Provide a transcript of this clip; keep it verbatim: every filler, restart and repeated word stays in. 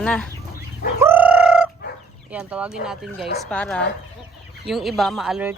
Na. Yan, tawagin natin guys para yung iba ma-alert.